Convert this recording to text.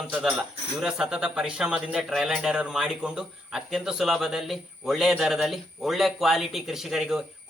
ಅಂತದಲ್ಲ, ಇವರ ಸತತ ಪರಿಶ್ರಮದಿಂದ trial and error ಮಾಡಿಕೊಂಡು ಅತ್ಯಂತ ಸುಲಭದಲ್ಲಿ, ಒಳ್ಳೆಯ ದರದಲ್ಲಿ, ಒಳ್ಳೆ ಕ್ವಾಲಿಟಿ ಕೃಷಿಕರಿಗೆ.